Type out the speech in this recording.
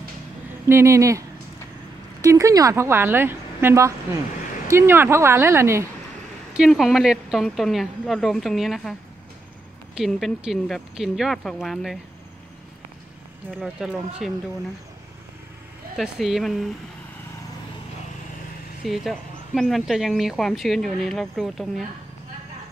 นี่นี่นี่ กลิ่นคือยอดผักหวานเลย แม่นบ่ กลิ่นยอดผักหวานเลยล่ะนี่ กลิ่นของเมล็ดตรงเนี้ย เราดมตรงนี้นะคะ กลิ่นเป็นกลิ่นแบบกลิ่นยอดผักหวานเลย เดี๋ยวเราจะลองชิมดูนะ แต่สีมันจะยังมีความชื้นอยู่นี่ เราดูตรงเนี้ย